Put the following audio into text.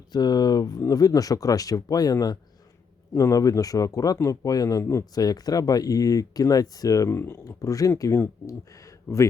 Видно, що краще впаяна. Ну, вона видно, що акуратно впаяна, ну, це як треба. І кінець пружинки він.